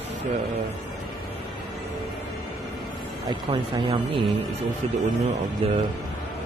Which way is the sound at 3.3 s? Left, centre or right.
Centre.